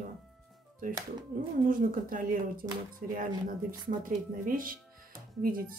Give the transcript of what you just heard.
То есть, ну, нужно контролировать эмоции, реально надо смотреть на вещи, видеть.